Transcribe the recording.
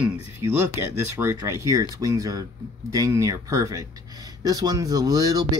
If you look at this roach right here, its wings are dang near perfect. This one's a little bit